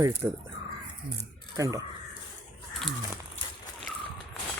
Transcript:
പഴുത്തത് കണ്ടോ?